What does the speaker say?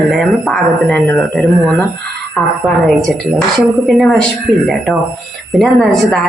നമ്മൾ പാകത്തിന് തന്നെ ഉള്ളൂ കേട്ടോ. ഒരു 3 അപ്പമാണ് കഴിച്ചിട്ടുള്ളത്. പക്ഷെ നമുക്ക് പിന്നെ വിശപ്പില്ല കേട്ടോ. പിന്നെ എന്താ വെച്ചാൽ.